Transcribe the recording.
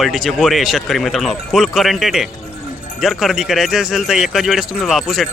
क्वालिटीचे गोरे आहे शेतकरी मित्रांनो, फुल करंटेड आहे. जर खरेदी करायचे असेल तर एकाच वेळेस तुम्ही बापू सेट.